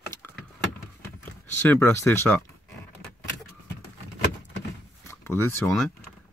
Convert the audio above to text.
Sempre la stessa posizione.